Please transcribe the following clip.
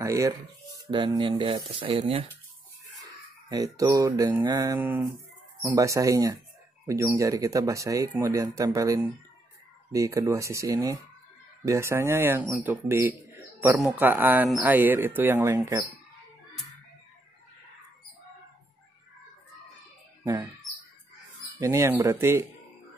Air dan yang di atas airnya, yaitu dengan membasahinya. Ujung jari kita basahi, kemudian tempelin di kedua sisi ini. Biasanya yang untuk di permukaan air itu yang lengket. Nah, ini yang berarti